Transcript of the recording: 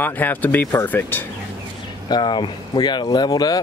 Not have to be perfect. We got it leveled up.